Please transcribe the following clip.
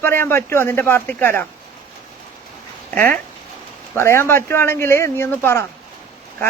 പറയാൻ പറ്റുമോ നിന്റെ പാർട്ടിക്കാരാ? പറയാൻ പറ്റുവാണെങ്കിൽ നീ ഒന്ന് പറ.